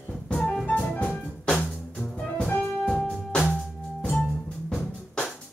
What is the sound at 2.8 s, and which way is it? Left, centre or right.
Music, centre.